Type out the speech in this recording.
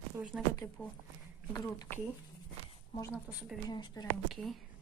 Różnego typu grudki. Można to sobie wziąć do ręki.